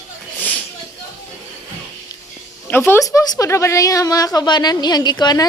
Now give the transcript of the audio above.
O post post po ra ba na yung mga kabanan iyang gikuanan.